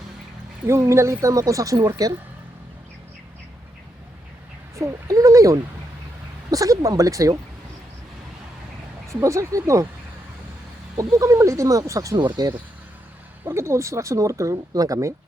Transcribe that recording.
Yung minaliit ng mga construction worker? So, ano na ngayon? Masakit ba ang balik sa'yo? Sobrang sakit, no? Huwag mo kami maliitin mga construction worker. Porket construction worker lang kami.